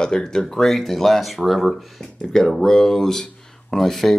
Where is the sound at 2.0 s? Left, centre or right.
Centre.